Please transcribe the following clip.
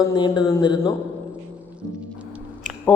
നീണ്ടു നിന്നിരുന്നു.